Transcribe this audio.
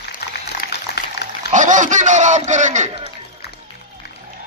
हम उस दिन आराम करेंगे।